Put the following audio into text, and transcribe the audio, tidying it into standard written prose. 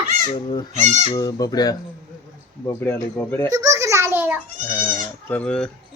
तर आमचं बबड्या, बबड्या आले, बबड्या. तर.